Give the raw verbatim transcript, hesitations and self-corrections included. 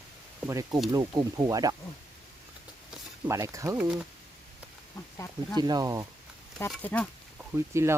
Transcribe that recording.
บ่ได้กลุ่มลูกกลุ่มผัวดอกบ่ได้คือ เอาซับ คุยจิโล ซับซะเนาะ คุยจิโล